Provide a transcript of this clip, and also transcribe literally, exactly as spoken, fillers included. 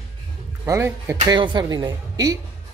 ¿Vale? Espejo sardines. Y